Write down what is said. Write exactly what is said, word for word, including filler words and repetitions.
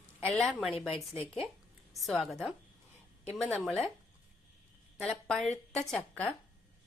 L R മണി ബൈറ്റ്സിലേക്ക് സ്വാഗതം. ഇപ്പം നമ്മൾ നല്ല പഴുത്ത ചക്ക.